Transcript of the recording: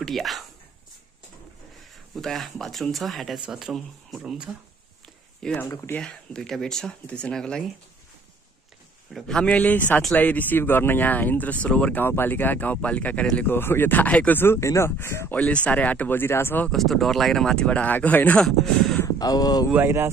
कुटिया। उता बाथरुम छ, attach bathroom room छ। यो हाम्रो कुटिया, दुईटा बेड छ दुईजनाको लागि। हामी अहिले साथीलाई रिसिभ गर्न यहाँ इन्द्र सरोवर गाउँपालिका कार्यालयको यता आएको छु होइन। अहिले 8:30 बजिरहेछ, कस्तो डर लागेर माथिबाट आएको होइन। अब ऊ आइरहेछ।